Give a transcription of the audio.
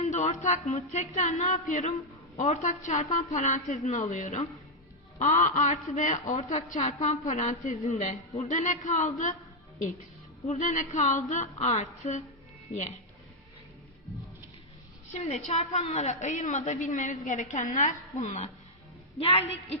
Ortak mı? Tekrar ne yapıyorum? Ortak çarpan parantezini alıyorum. A artı B ortak çarpan parantezinde. Burada ne kaldı? X. Burada ne kaldı? Artı Y. Şimdi çarpanlara ayırmada bilmemiz gerekenler bunlar. Geldik.